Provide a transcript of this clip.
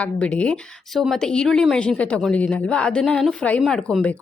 ಹಾಕ್ಬಿಡಿ. ಸೊ ಮತ್ತು ಈರುಳ್ಳಿ, ಮೆಣಸಿನ್ಕಾಯಿ ತೊಗೊಂಡಿದ್ದೀನಲ್ವ, ಅದನ್ನು ನಾನು ಫ್ರೈ ಮಾಡ್ಕೊಬೇಕು.